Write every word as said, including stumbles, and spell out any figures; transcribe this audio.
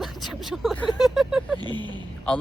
Çıkmış olabilir. Allah.